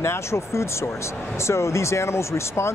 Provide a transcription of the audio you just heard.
Natural food source. So these animals respond.